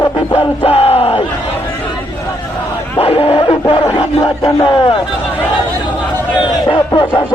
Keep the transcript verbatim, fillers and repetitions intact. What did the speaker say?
বিচার চাই। ভাইয়ের উপর হামলা কেন? প্রশাসন।